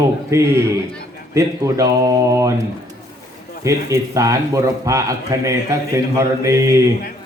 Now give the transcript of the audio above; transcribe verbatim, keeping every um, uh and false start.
กที่ ทิศอุดร ทิศอีสานบุรพาอัคเนย์ทักษิณหรดี